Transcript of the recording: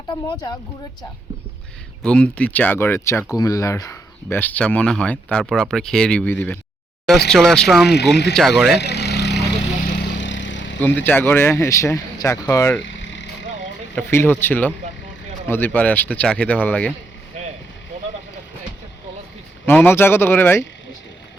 চাটা মজা, গুড়ের চা। গুমতি চা গড়ের চা কুমিল্লার বেস্ট চা মনে হয়। তারপর আপনারা খেয়ে রিভিউ দিবেন। Just চলে আসলাম গুমতি চা গড়ে। গুমতি চা গড়ে এসে চা খাওয়ার একটা ফিল হচ্ছিল। নদীর পাড়ে আসলে চা খেতে ভালো লাগে। নর্মাল চা কত করে ভাই?